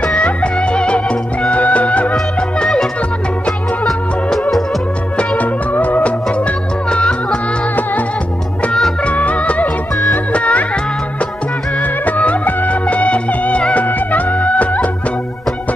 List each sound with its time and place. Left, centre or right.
0.1 s music: centre
2.6 s music: centre
5.1 s music: left
9.0 s music: left
11.8 s music: left